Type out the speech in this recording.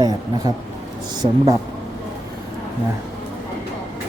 8 นะครับสำหรับ นะ